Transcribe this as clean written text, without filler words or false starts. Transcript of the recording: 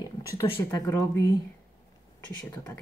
Czy to się tak robi, czy się to tak